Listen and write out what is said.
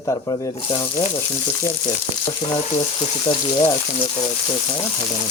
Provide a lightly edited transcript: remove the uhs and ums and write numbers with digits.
তারপরে দিয়ে দিতে হবে রসুন কুচি আর পেঁয়াজ কুচি। রসুন আর পেঁয়াজ কুচিটা দিয়ে আর সুন্দর করে একটু এখানে ভেজে নিতে।